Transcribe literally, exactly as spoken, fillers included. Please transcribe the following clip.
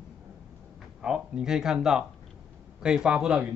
好，你可以看到，可以发布到云。